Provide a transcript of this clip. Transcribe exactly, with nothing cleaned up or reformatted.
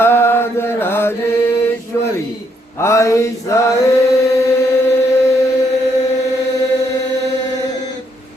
Rajrajeshwari Aai Saheb.